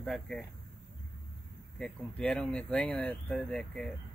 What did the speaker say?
Que cumplieron mi sueño de que.